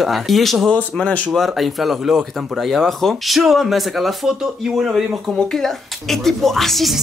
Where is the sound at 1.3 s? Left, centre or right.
Centre.